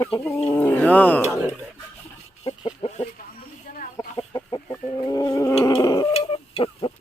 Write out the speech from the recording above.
ও।